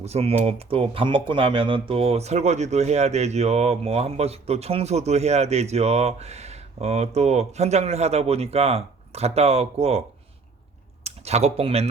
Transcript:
무슨 뭐 또 밥 먹고 나면은 또 설거지도 해야 되지요. 뭐 한 번씩 또 청소도 해야 되지요. 또 현장을 하다 보니까 갔다 와갖고 작업복 맨날.